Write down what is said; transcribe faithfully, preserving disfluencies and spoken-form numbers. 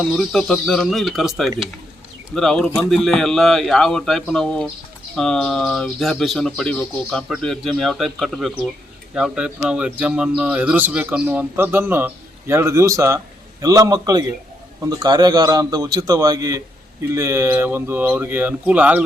ನುರಿತ ತಜ್ಞರನ್ನು ಇಲ್ಲಿ ಕರೆಸ್ತಾ ಇದ್ದೀವಿ. ಅಂದರೆ ಅವರು ಬಂದು ಇಲ್ಲಿ ಎಲ್ಲ ಯಾವ ಟೈಪ್ ನಾವು ಆ, ವಿದ್ಯಾಭ್ಯಾಸವನ್ನು ಪಡಿಬೇಕು, ಕಾಂಪಿಟೇಟಿವ್ ಎಕ್ಸಾಮ್ ಯಾವ ಟೈಪ್ ಕಟ್ಟಬೇಕು, ಯಾವ ಟೈಪ್ ನಾವು ಎಕ್ಸಾಮನ್ನು ಎದುರಿಸಬೇಕು ಅನ್ನುವಂಥದ್ದನ್ನು ಎರಡು ದಿವಸ ಎಲ್ಲ ಮಕ್ಕಳಿಗೆ ಒಂದು ಕಾರ್ಯಾಗಾರ ಅಂತ ಉಚಿತವಾಗಿ ಇಲ್ಲಿ ಒಂದು ಅವರಿಗೆ ಅನುಕೂಲ ಆಗಲಿ.